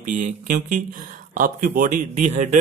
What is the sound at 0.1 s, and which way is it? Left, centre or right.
A man's voice, right.